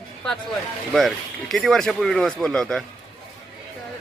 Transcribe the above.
पाचवड. बर, किती वर्षापूर्वी नवस बोलला होता?